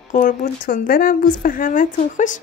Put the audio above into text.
قربونتون برم، بوس به همتون، خوش.